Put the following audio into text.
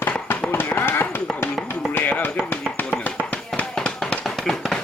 โตนหยัง เขามีผู้ดูแลแล้ว เจ้าไปสิโตนหยัง